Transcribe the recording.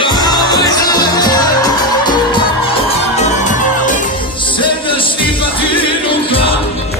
Se dashni pa ty nuk kam.